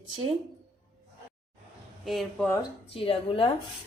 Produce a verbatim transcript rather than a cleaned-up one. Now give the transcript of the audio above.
এরপর চিড়াগুলা।